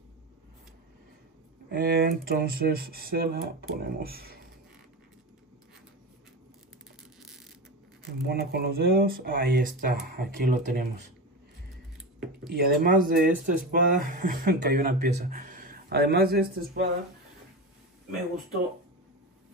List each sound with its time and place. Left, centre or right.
1.8 s speech: right
8.3 s speech: right
12.5 s speech: right